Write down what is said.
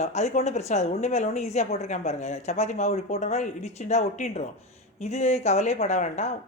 அதுக்கு ஒன்றும் பிரச்சனை. அது ஒன்று மேலே ஒன்று ஈஸியாக போட்டிருக்கேன் பாருங்கள். சப்பாத்தி மாவு இப்படி போட்டோம்னா இடிச்சுண்டா ஒட்டின்றோம். இது கவலையே பட வேண்டாம்.